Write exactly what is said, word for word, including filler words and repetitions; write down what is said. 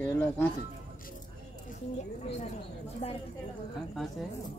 केरला कहाँ से? हाँ, कहाँ से है?